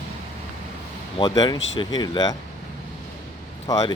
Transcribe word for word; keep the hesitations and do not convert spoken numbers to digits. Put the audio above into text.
Modern şehirle tarih.